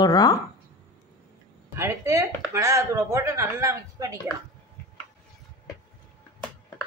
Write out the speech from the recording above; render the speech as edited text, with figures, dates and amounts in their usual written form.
போடுறோம். அடுத்து மிளகாத்தூளை போட்டு நல்லா மிக்ஸ் பண்ணிக்கலாம்.